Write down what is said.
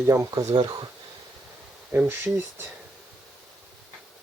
Ямка зверху. М6.